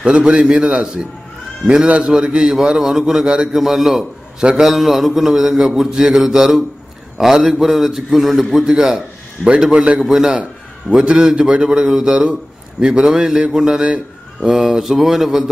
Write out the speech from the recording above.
తదుపరి మీనరాశి. మీనరాశి వారికి ఈ వారం అనుకున్న కార్యక్రమాల్లో సకాలంలో అనుకున్న విధంగా పూర్తి చేయగలుగుతారు. ఆర్థికపరమైన చిక్కుల నుండి పూర్తిగా బయటపడలేకపోయినా ఒత్తిడి నుంచి బయటపడగలుగుతారు. మీ ప్రమేయం లేకుండానే శుభమైన ఫలితాలు.